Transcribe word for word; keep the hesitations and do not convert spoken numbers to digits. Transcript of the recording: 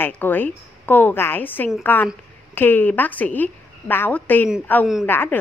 Ngày cưới, cô gái sinh con. Khi bác sĩ báo tin ông đã được.